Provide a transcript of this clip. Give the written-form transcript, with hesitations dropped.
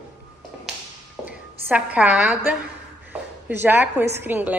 Sacada, já com screen glass.